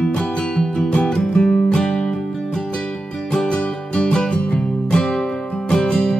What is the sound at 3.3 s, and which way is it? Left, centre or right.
Music, left.